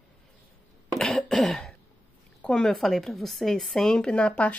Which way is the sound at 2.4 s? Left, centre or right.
Centre.